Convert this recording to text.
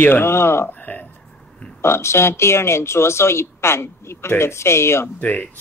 第二年，哦，所以他第二年酌收一半一半的费用。对。